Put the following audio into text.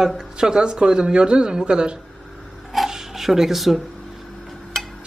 Bak çok az koydum. Gördünüz mü? Bu kadar. Şuradaki su.